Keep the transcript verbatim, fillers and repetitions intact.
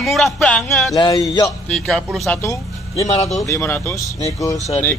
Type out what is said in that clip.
Murah banget. Lah iya. tiga puluh satu lima ratus. lima ratus. Nego sedikit.